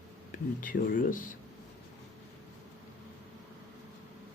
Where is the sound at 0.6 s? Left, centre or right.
Left.